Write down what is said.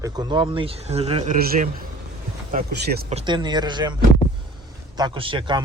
Економний режим, також є спортивний режим, також є камера.